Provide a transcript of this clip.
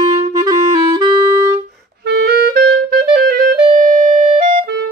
(no speech)